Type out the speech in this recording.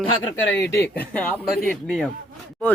ઠાકર કરે એ ઠીક, આપણો ઠીક નિયમ.